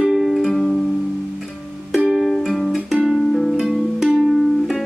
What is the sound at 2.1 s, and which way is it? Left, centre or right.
Music, centre.